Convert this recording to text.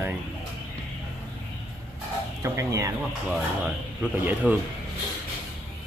Đây. Trong căn nhà đúng không? Đúng rồi, rất là dễ thương.